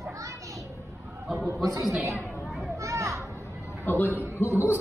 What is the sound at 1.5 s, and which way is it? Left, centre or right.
Speech, right.